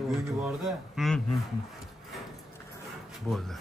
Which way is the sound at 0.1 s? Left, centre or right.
Centre.